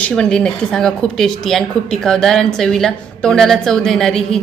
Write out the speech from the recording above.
कशी बनली नक्की सांगा. खूप टेस्टी आणि खूप टिकावदार आणि चवीला तोंडाला चव देणारी ही.